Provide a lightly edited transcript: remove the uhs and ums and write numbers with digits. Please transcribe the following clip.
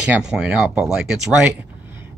Can't point it out, but like it's right.